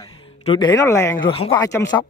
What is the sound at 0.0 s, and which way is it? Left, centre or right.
Speech, centre.